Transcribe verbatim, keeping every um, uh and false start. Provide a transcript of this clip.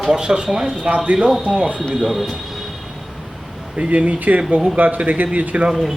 বর্ষার সময় না দিলেও কোনো অসুবিধা হবে না। এই যে নিচে বহু গাছ রেখে দিয়েছিলাম।